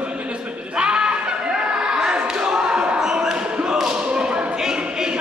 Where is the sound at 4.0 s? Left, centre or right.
Right.